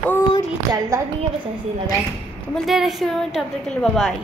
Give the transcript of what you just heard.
और ये चलता नहीं है, बस ऐसे ही लगा है। तो मिलते हैं नेक्स्ट वीडियो में, तब तक के लिए बाय बाय।